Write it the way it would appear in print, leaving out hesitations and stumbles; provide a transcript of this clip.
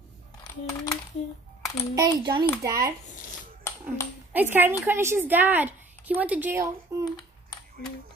Hey, Johnny's dad. It's Candy Crush's dad. He went to jail.